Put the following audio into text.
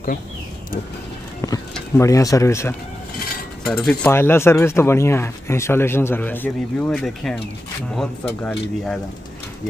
बढ़िया सर्विस है। सर्विस पहला सर्विस तो बढ़िया है, installation service. Review में देखे हैं बहुत सब गाली दिया है।